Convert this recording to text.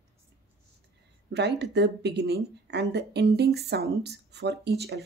Write the beginning and the ending sounds for each alphabet.